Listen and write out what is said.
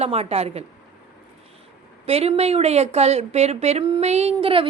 மாட்டார்கள். பெருமையுடைய பெருமைங்கிற.